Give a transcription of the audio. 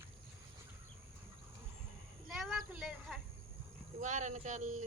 लेवा के ले धर। वारन का।